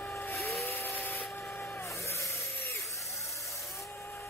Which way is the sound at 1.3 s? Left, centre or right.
Left.